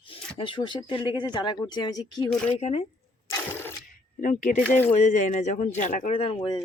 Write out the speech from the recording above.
সর্ষের তেল লেগেছে, জ্বালা করছে। আমি বলছি কী হলো এখানে, এরকম কেটে যায় বোঝা যায় না, যখন জ্বালা করে তখন বোঝা যায়।